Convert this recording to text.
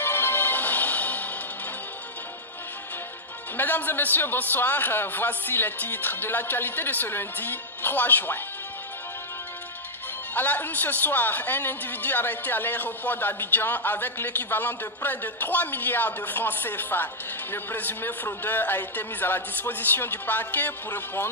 Mesdames et messieurs, bonsoir. Voici les titres de l'actualité de ce lundi 3 juin. À la une ce soir, un individu arrêté à l'aéroport d'Abidjan avec l'équivalent de près de 3 milliards de francs CFA. Le présumé fraudeur a été mis à la disposition du parquet pour répondre.